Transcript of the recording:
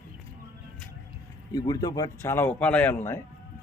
ఈ గుడితో పాటు చాలా ఉపాలయాలు ఉన్నాయి.